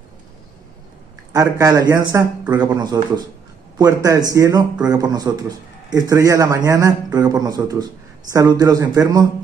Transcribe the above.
Arca de la Alianza, ruega por nosotros. Puerta del cielo, ruega por nosotros. Estrella de la mañana, ruega por nosotros. Salud de los enfermos,